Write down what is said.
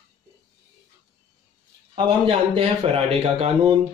अब हम जानते हैं फैराडे का कानून।